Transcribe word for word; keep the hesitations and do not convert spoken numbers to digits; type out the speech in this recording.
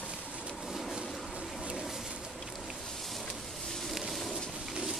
(no speech)